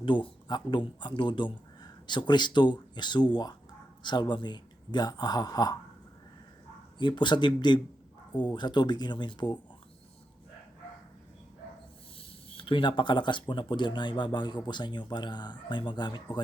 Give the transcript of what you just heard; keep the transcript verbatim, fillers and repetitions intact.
Akdu, Akdum, Akdudum, Kristo, Yeshua, Salvame, Bia, Ahaha. Ipo sa dibdib o sa tubig inumin po. Ito'y napakalakas po na poder na ibabahagi ko po sa inyo para may magamit po kayo.